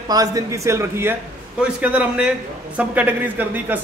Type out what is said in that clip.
5 दिन की सेल रखी है, तो इसके अंदर हमने सब कैटेगरीज कर दी।